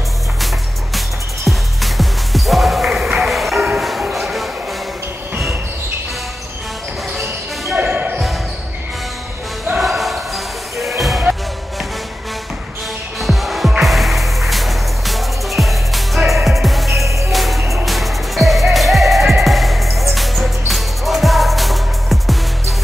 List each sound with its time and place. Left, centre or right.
1.8 s music: centre
3.7 s bow-wow: centre
4.0 s a sound: centre
7.7 s basketball bounce: right
9.8 s basketball bounce: centre
13.2 s music: centre
17.0 s music: right
17.3 s music: centre